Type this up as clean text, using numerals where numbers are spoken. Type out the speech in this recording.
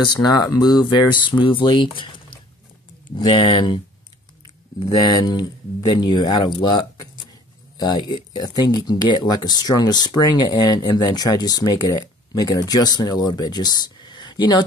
Does not move very smoothly, then you're out of luck. I think you can get like a stronger spring and then try to just make an adjustment a little bit. Just, you know,